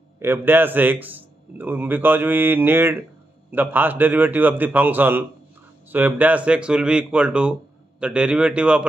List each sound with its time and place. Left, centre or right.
0.2 s a man's voice: centre